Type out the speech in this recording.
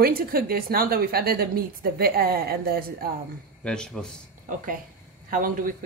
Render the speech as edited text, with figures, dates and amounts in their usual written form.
Going to cook this now that we've added the meat, and the vegetables. Okay. How long do we cook?